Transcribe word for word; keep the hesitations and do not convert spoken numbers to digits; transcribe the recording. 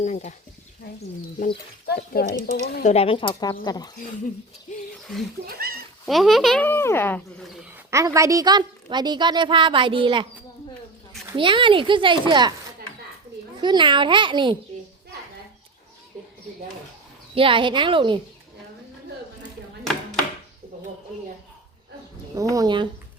นั่นกะ มันตัวตัวใดมันเข้ากลับก็ได้ เอ๊ะ อ่ะบายดีก่อนบายดีก่อนได้ผ้าบายดีแหละ มียังอันนี้คือใส่เสื้อ คือหนาวแท้นี่ กีฬาเห็ดหยังลูกนี่ มะม่วงยัง